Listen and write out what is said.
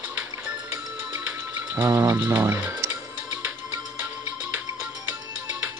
Oh no.